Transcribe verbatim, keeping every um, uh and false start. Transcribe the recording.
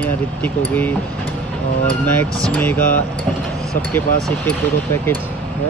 ऋतिक हो गई और मैक्स, मेगा, सबके पास एक एक दो दो पैकेज है।